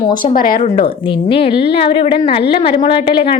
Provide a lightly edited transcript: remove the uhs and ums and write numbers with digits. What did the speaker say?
മോശം പറയാറുണ്ടോ? നിന്നെ എല്ലാവരും ഇവിടെ നല്ല മരുമോളായിട്ടല്ലേ കാണുന്നത്.